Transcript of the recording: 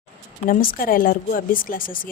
ನಮಸ್ಕಾರ ಎಲ್ಲರಿಗೂ, ಅಬ್ಬೀಸ್ ಕ್ಲಾಸಸ್ಗೆ.